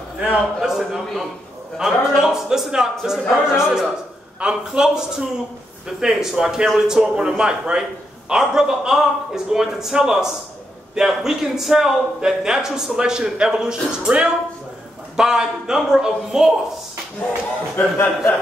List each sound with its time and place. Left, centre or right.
0.6 s a man's voice: centre
17.7 s a man's voice: left